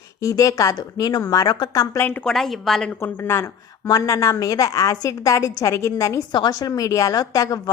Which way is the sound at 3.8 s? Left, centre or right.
Left.